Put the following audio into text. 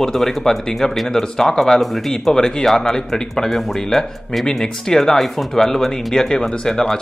பொறுத்த வரைக்கும் பார்த்துட்டீங்க அப்படின்னா இந்த ஒரு ஸ்டாக் அவைலபிலிட்டி இப்போ வரைக்கும் யாருனாலையும் ப்ரெடிக்ட் பண்ணவே முடியல. Maybe next year தான் iPhone 12 வந்து இந்தியாக்கே வந்து சேர்ந்தால்.